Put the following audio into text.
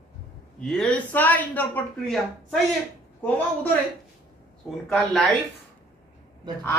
ये ऐसा इंटरप्रेट किया, सही है, कोमा उधर है, उनका लाइफ।